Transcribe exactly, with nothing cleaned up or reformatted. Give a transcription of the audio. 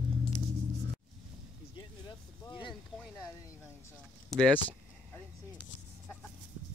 He's getting it up the bum. You didn't point at anything, so This. I didn't see it.